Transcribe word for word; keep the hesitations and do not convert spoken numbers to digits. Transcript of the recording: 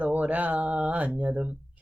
തോരാഞ്ഞതും.